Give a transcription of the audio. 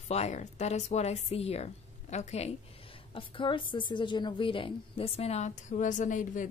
Fire. That is what I see here. Okay. Of course, this is a general reading. This may not resonate with